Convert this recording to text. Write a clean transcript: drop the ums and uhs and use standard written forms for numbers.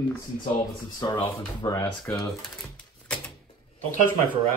Since all of us have started off with Vraska. Don't touch my Vraska.